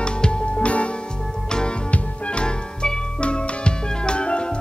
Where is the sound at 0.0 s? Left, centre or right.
Left.